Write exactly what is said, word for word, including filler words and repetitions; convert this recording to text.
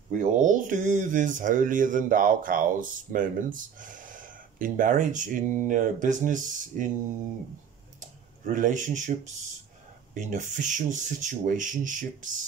We all do these holier than thou cows moments in marriage, in uh, business, in relationships, in official situationships.